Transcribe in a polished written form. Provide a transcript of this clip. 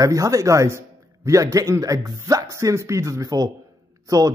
There we have it, guys. We are getting the exact same speed as before. So